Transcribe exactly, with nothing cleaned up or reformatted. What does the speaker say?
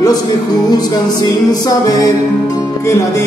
Los que juzgan sin saber que la